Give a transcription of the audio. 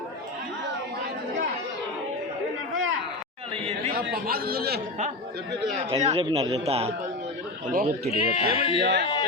ఎంత చెప్పినారు జత? ఎంత చెప్తారు జత?